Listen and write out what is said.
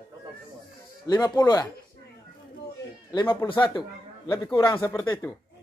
50 ya? 51, lebih kurang seperti itu.